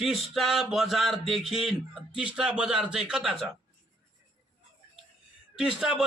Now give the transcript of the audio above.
टिस्टा बजारदेखि, टिस्टा बजार चाहिँ कता छ? टिस्टा।